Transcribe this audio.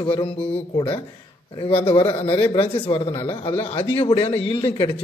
வரும்போது கூட அந்த வர நிறைய பிரான்ச்சஸ் வரதுனால அதில் அதிகப்படியான ஈல்டும் கிடைச்சி.